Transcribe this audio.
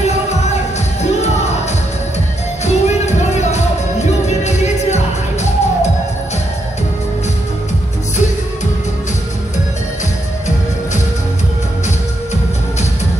摇摆，左边的朋友，右边的也起来。